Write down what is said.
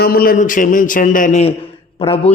మమ్ములను క్షమించండి అని ప్రభు.